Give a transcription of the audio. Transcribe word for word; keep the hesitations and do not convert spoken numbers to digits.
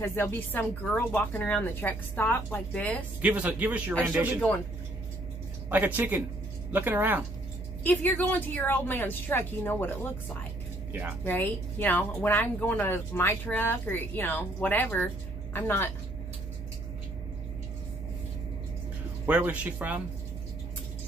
Because there'll be some girl walking around the truck stop like this. Give us a, give us your And she'll be rendition. going like a chicken, looking around. If you're going to your old man's truck, you know what it looks like. Yeah. Right? You know, when I'm going to my truck or, you know, whatever, I'm not. Where was she from?